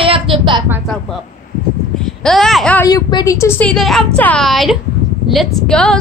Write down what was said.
I have to back myself up. Alright, are you ready to see the outside? Let's go.